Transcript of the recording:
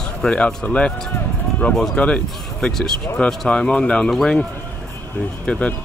Spread it out to the left. Robbo's got it, flicks it first time on down the wing. Good bed.